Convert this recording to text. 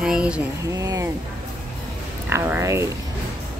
Change in hand. All right.